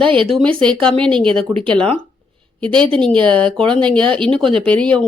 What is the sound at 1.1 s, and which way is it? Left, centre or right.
Speech, right.